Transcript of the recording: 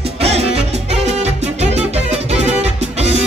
Hey!